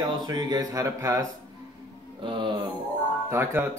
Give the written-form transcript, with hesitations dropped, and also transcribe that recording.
I'll show you guys how to pass DACA.